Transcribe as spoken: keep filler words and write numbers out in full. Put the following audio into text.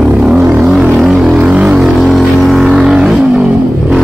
(no speech)